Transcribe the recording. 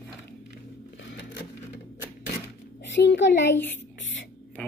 5 likes.